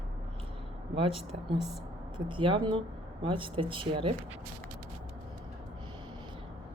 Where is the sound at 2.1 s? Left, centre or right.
Centre.